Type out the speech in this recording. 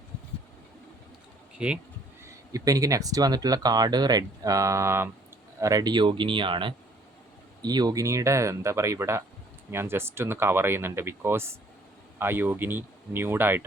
Okay, ഇപ്പം എനിക്ക് next വന്നിട്ടുള്ള കാർഡ് റെഡ് യോഗിനിയാണ്. ഈ യോഗിനിയുടെ എന്താ പറയുക, ഇവിടെ ഞാൻ ജസ്റ്റ് ഒന്ന് കവർ ചെയ്യുന്നുണ്ട്, because ആ യോഗിനി ന്യൂഡായിട്ട്.